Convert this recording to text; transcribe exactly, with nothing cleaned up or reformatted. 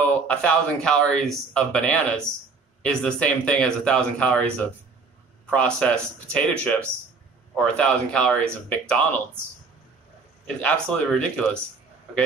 A thousand calories of bananas is the same thing as a thousand calories of processed potato chips or a thousand calories of McDonald's. It's absolutely ridiculous. Okay.